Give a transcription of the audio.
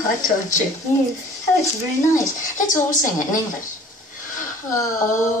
I taught you. Yes. Oh, it's very nice. Let's all sing it in English. Oh.